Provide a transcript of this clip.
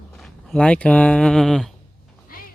Laib kawg.